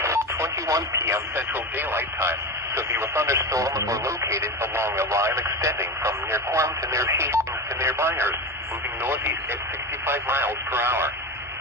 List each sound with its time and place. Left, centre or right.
0.0 s speech: right
1.5 s speech: right